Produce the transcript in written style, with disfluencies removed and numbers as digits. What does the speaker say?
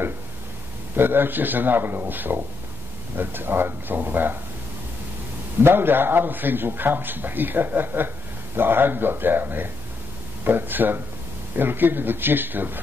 But that's just another little thought that I hadn't thought about. No doubt other things will come to me that I haven't got down here, but it'll give you the gist of.